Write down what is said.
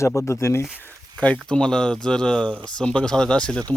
अशा पद्धतीने काही तुम्हाला जर संपर्क साधायचा असेल तर.